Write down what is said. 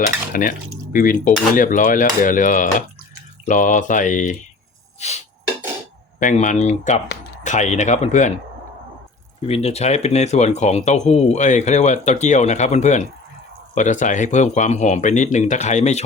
ละอันเนี้ยพี่วินปรุงไว้เรียบร้อยแล้วเดี๋ยวเหลือ รอใส่ แป้งมันกับไข่นะครับเพื่อนๆพี่วินจะใช้เป็นในส่วนของเต้าหู้เอ้ยเขาเรียกว่าเต้าเจี้ยวนะครับเพื่อนๆ ก็จะใส่ให้เพิ่มความหอมไปนิดนึงถ้าใครไม่ช